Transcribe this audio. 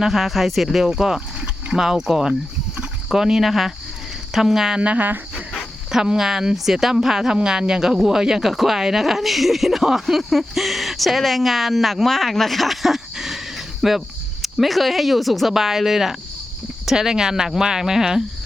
นะคะ ใครเสร็จเร็วก็ มาเอาก่อน ก็นี่นะคะ ทำงานนะคะ ทำงานเสียตั้มพาทำงานอย่างกับวัวอย่างกับควายนะคะ นี่พี่น้อง ใช้แรงงานหนักมากนะคะ แบบ ไม่เคยให้อยู่สุขสบายเลยน่ะ ใช้แรงงานหนักมากนะคะ